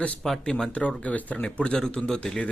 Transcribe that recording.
Congress party మంత్రివర్గ విస్తరణ ఎప్పుడు జరుగుతుందో తెలియదు.